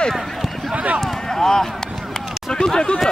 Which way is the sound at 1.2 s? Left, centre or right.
Centre.